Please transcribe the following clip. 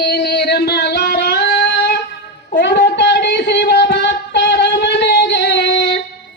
ನಿರ್ಮಲರ ಉಡುತಡಿ ಶಿವ ಭಕ್ತರ ಮನೆಗೆ.